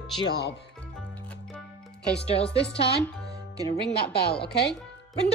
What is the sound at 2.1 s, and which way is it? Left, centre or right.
Speech, left.